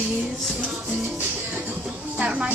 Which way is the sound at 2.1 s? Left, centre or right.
Right.